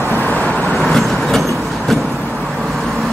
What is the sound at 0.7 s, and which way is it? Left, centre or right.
Vehicle, centre.